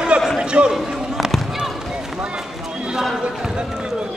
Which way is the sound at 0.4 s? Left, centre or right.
Centre.